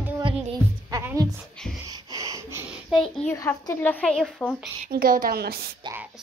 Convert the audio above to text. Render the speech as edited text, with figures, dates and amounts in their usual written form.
Do on these turns that you have to look at your phone and go down the stairs.